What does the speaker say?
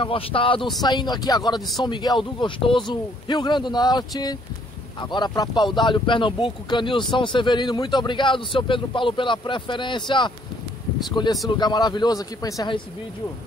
Gostado, saindo aqui agora de São Miguel do Gostoso, Rio Grande do Norte, agora para Paudalho, Pernambuco, Canil São Severino. Muito obrigado, seu Pedro Paulo, pela preferência. Escolhi esse lugar maravilhoso aqui para encerrar esse vídeo.